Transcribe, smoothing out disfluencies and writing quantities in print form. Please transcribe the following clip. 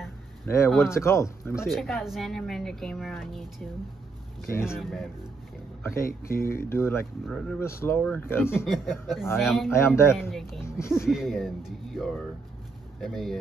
Yeah, what's it called? Let me see it. Go check out Xander Mander Gamer on YouTube. Xander Mander Gamer. Okay, can you do it like a little bit slower? Because I am deaf. Xander Mander Gamer. ZANDERMANDER.